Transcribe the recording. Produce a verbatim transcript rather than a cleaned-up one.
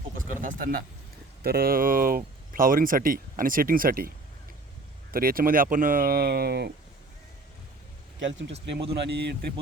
Focus करत असताना तर फ्लावरिंगसाठी आणि सेटिंगसाठी तर याच्यामध्ये आपण कॅल्शियमच्या स्प्रेमधून आणि ड्रिप.